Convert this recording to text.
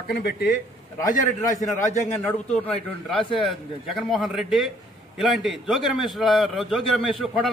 పక్కన పెట్టి రాజారెడ్డి రాసిన రాజ్యాంగాన్ని నడుపుతున్నటువంటి జగన్మోహన్ రెడ్డి ఇలాంటి జోగి రమేష్ కొడాలి.